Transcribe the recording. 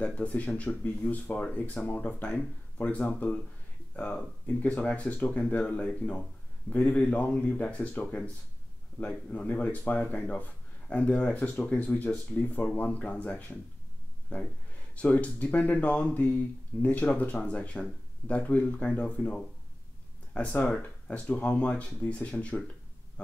That the session should be used for X amount of time. For example, in case of access token, there are like, very, very long lived access tokens, like, never expire kind of, and there are access tokens which just live for one transaction, right? So it's dependent on the nature of the transaction that will kind of, assert as to how much the session should